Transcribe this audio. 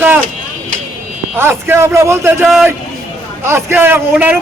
আজকে আমরা বলতে চাই, আজকে ওনার।